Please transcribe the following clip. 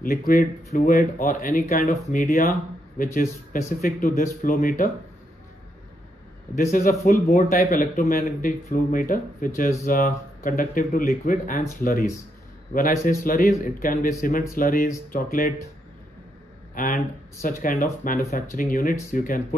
Liquid, fluid or any kind of media which is specific to this flow meter. This is a full bore type electromagnetic flow meter which is conductive to liquid and slurries. When I say slurries, it can be cement slurries, chocolate and such kind of manufacturing units. You can put.